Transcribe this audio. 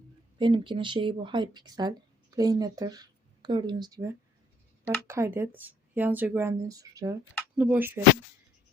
Benimkinin şeyi bu. Hypixel Play Nether. Gördüğünüz gibi. Bak, kaydet. Yalnızca güvendiğiniz sunucular. Bunu boş verin.